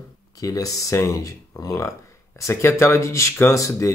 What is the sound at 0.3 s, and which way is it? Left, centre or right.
Speech, left.